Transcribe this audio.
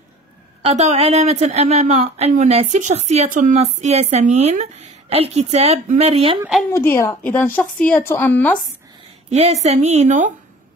أضع علامة أمام المناسب. شخصية النص ياسمين، الكتاب مريم المديرة. إذا شخصية النص ياسمين.